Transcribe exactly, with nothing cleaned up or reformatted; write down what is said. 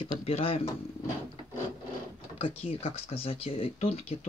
Подбираем, какие, как сказать, тонкие.